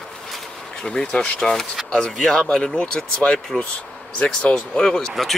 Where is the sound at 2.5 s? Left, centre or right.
Left.